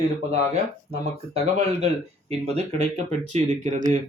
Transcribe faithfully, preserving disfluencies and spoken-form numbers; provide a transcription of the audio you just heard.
இருப்பதாக நமக்கு தகவல்கள் என்பது கிடைக்க பெற்று இருக்கிறது.